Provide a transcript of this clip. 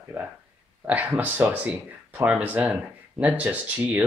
Diba? Para mas saucy. Parmesan. Not just cheese.